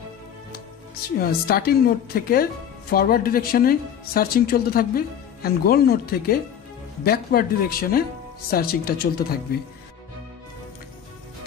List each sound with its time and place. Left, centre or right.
1.0 s speech: left